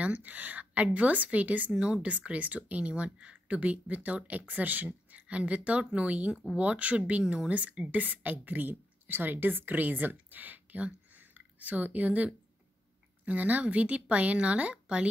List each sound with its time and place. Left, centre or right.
0.0 s speech: right